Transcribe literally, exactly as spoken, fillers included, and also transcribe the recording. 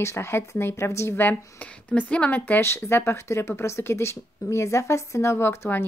Szlachetnej, prawdziwe. Natomiast tutaj mamy też zapach, który po prostu kiedyś mnie zafascynował, aktualnie.